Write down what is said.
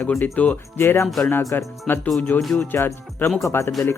ಗೊಂಡಿತ್ತು. ಜಯರಾಮ್ ಕರುಣಾಕರ್ ಮತ್ತು ಜೋಜು ಜಾರ್ಜ್ ಪ್ರಮುಖ ಪಾತ್ರದಲ್ಲಿ.